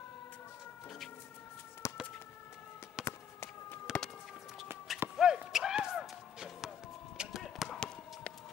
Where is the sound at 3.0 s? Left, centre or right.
Centre.